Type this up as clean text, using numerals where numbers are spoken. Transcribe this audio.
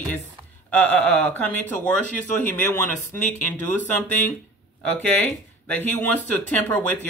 Is coming towards you, so he may want to sneak and do something, okay? Like he wants to tamper with